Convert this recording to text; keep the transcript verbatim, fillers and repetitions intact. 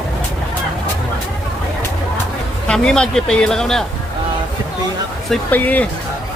ทำงี้มากี่ปีแล้วครับเนี่ย สิบปีครับ สิบปี